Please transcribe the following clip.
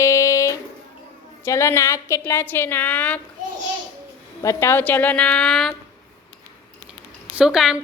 ચલો, નાક કેટલા છે? નાક બતાવો. ચલો, નાક. શું કામ?